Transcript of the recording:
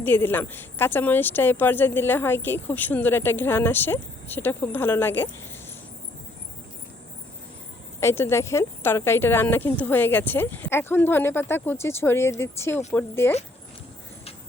দিয়ে দিলাম। কাঁচামরিচটা এই পর্যায়ে দিলে হয় কি, খুব সুন্দর একটা ঘ্রাণ আসে, সেটা খুব ভালো লাগে। এই তো দেখেন তরকারিটা রান্না কিন্তু হয়ে গেছে। এখন ধনেপাতা কুচি ছড়িয়ে দিচ্ছি উপর দিয়ে।